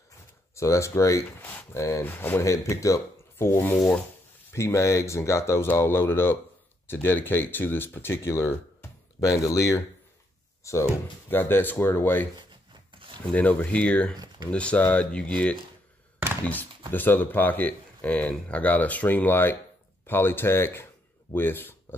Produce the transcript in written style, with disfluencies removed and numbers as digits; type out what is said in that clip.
So that's great. And I went ahead and picked up 4 more PMags and got those all loaded up to dedicate to this particular bandolier. So got that squared away. And then over here on this side, you get this other pocket, and I got a Streamlight Polytac with a